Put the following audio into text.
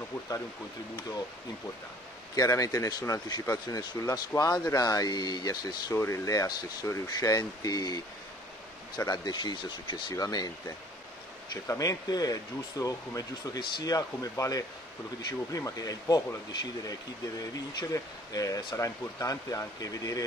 Portare un contributo importante. Chiaramente nessuna anticipazione sulla squadra, gli assessori e le assessori uscenti sarà deciso successivamente. Certamente è giusto, come è giusto che sia, come vale quello che dicevo prima, che è il popolo a decidere chi deve vincere, sarà importante anche vedere.